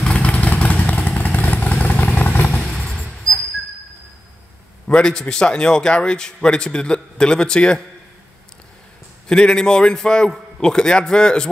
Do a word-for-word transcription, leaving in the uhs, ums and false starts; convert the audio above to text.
Ready to be sat in your garage, ready to be del- delivered to you. If you need any more info, look at the advert as well.